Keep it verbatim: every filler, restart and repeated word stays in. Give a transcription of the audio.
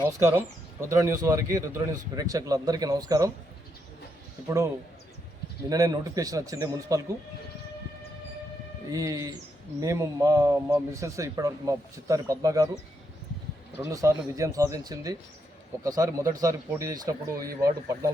నమస్కారం రుద్ర న్యూస్ వారికి, రుద్ర న్యూస్ ప్రేక్షకులందరికీ నమస్కారం. ఇప్పుడు నిన్ననే నోటిఫికేషన్ వచ్చింది మున్సిపల్కు. ఈ మేము మా మా మిస్సెస్ ఇప్పటివరకు మా చిత్తారి పద్మ గారు రెండుసార్లు విజయం సాధించింది. ఒక్కసారి మొదటిసారి పోటీ చేసినప్పుడు ఈ వార్డు పద్నాలుగు.